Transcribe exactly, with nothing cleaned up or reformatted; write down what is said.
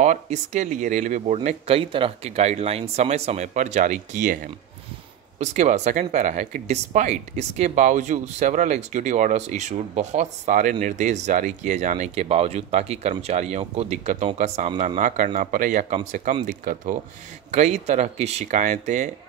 और इसके लिए रेलवे बोर्ड ने कई तरह के गाइडलाइन समय समय पर जारी किए हैं। उसके बाद सेकंड पैरा है कि डिस्पाइट, इसके बावजूद, several executive orders issued, बहुत सारे निर्देश जारी किए जाने के बावजूद, ताकि कर्मचारियों को दिक्कतों का सामना ना करना पड़े या कम से कम दिक्कत हो, कई तरह की शिकायतें।